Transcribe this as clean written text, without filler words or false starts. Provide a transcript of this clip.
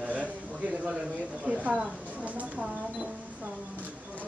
โอเคค่ะพร้อมนะคะหนึ่งสอง